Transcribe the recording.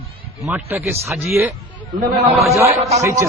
মাঠটাকে সাজিয়ে করা যায় সেই চেষ্টা।